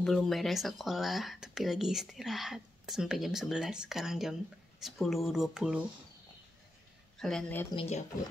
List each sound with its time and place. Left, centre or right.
0.0 s speech: centre
7.2 s speech: centre
7.7 s speech: left